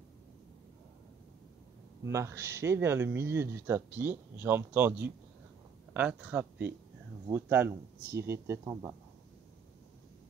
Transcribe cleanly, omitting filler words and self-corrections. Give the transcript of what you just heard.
Marchez vers le milieu du tapis, jambes tendues, attrapez vos talons, tirez tête en bas.